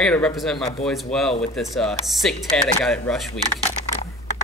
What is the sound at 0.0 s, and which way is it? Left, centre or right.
Speech, centre.